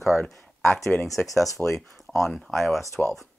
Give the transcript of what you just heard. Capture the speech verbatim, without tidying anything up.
Card activating successfully on i O S twelve.